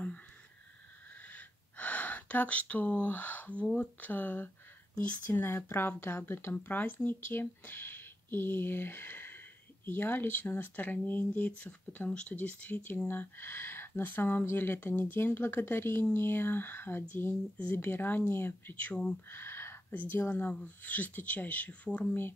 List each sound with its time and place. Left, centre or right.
1.2 s gasp: left
3.7 s speech: left
13.1 s speech: left
17.3 s speech: left
17.7 s speech: left
19.2 s a sound: left
19.9 s speech: left